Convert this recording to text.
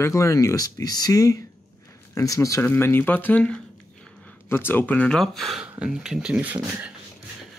Regular and USB-C, and some sort of menu button. Let's open it up and continue from there.